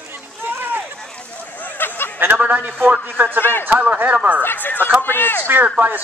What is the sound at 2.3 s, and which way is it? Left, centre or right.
Speech, right.